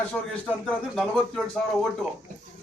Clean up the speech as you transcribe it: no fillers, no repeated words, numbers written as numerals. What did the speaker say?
ಅವ್ರಿಗೆ ಎಷ್ಟು ಅಂತರ ಅಂದ್ರೆ 47,000 ಓಟು.